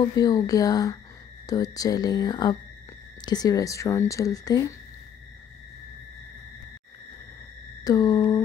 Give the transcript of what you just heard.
वो भी हो गया। तो चलें अब किसी रेस्टोरेंट चलते हैं। तो।